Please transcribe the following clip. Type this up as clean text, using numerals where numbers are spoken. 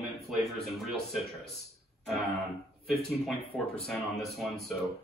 Mint flavors and real citrus. 15.4% on this one, so